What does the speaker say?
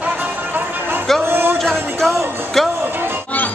Go, Johnny, go, go!